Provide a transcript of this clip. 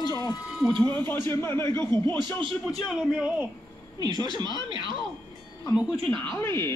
长，我突然发现麦麦跟琥珀消失不见了，喵。你说什么喵？他们会去哪里？